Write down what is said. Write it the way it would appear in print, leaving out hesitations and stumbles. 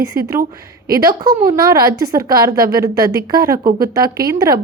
ಇದಕ್ಕೂ ಮುನ್ನ ರಾಜ್ಯ ಸರ್ಕಾರದ ವಿರುದ್ಧ ಧಿಕ್ಕಾರ ಕೂಗುತ್ತಾ ಕೇಂದ್ರ.